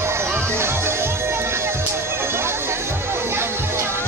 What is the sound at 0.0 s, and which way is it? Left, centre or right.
Music, right.